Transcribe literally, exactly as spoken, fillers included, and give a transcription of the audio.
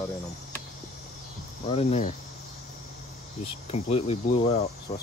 In them. Right in there. Just completely blew out. So I